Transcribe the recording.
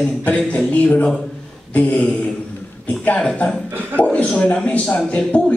En imprenta el libro de Carta, pone sobre la mesa ante el público.